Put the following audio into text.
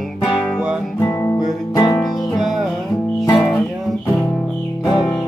Iwan, berjanjilah sayang.